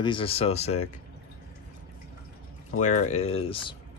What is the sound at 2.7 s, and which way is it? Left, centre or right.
Speech, left.